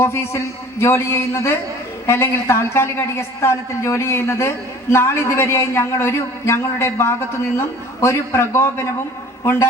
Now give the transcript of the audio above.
ഓഫീസിൽ ജോലി ചെയ്യുന്നത് അല്ലെങ്കിൽ താൽക്കാലിക അടിസ്ഥാനത്തിൽ ജോലി ചെയ്യുന്നത് നാളിതുവരെയായി ഞങ്ങളുടെ ഭാഗത്തു നിന്നും ഒരു പ്രകോപനവും ഉണ്ടായി.